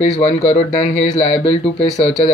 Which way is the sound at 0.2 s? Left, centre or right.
Left.